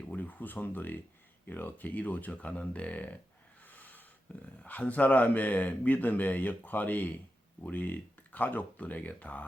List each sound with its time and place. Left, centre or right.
0.0 s a sound: centre
1.5 s speech: left
3.7 s snort: left
4.3 s speech: centre